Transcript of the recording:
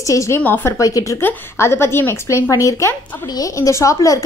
வேஸ்டேஜ்லேயும் offer போய்கிட்டு இருக்கு. அதை பற்றியும் எக்ஸ்பிளைன் பண்ணியிருக்கேன். அப்படியே இந்த ஷாப்பில் இருக்க